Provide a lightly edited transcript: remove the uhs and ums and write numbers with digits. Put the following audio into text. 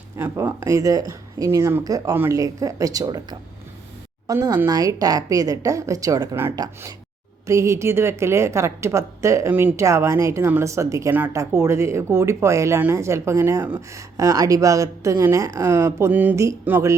അപ്പോൾ ഇത് ഇനി നമുക്ക് ഓവനിലേക്ക് വെച്ച് കൊടുക്കാം. ഒന്ന് നന്നായി ടാപ്പ് ചെയ്തിട്ട് വെച്ച് കൊടുക്കണം കേട്ടോ. പ്രീ ഹീറ്റ് ചെയ്ത് വെക്കൽ കറക്റ്റ് 10 മിനിറ്റ് ആവാനായിട്ട് നമ്മൾ ശ്രദ്ധിക്കണം കേട്ടോ. കൂടിപ്പോയാലാണ് ചിലപ്പോൾ ഇങ്ങനെ അടിഭാഗത്ത് ഇങ്ങനെ പൊന്തി മുകളിൽ.